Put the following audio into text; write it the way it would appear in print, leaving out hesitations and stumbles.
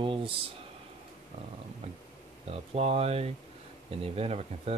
Rules apply in the event of a Confederate.